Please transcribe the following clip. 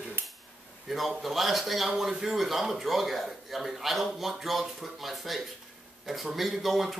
Do. You know, the last thing I want to do is, I'm a drug addict. I mean, I don't want drugs put in my face. And for me to go into